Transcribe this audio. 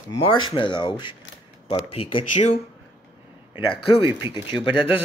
Marshmallows, but Pikachu. And that could be Pikachu, but that doesn't.